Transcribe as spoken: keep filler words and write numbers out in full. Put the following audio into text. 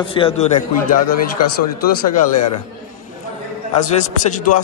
Desafiador é cuidar da medicação de toda essa galera. Às vezes precisa de doação.